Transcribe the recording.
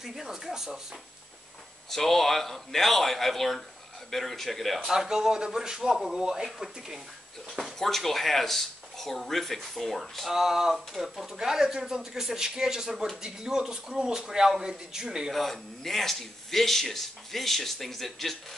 Tai vienas garsas. So now I've learned I better go check it out. Aš galvoju, dabar išmokau, galvoju, eik patikrink. Portugal has horrific thorns. Portugalija turi ten tokius erškėčius arba dygliuotus krūmus, kurie auga didžiuliai yra. Nasty, vicious, vicious things that just